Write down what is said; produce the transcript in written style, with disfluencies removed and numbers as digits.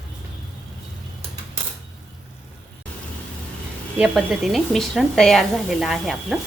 या पद्धतीने मिश्रण तयार झालेलं आहे आपलं.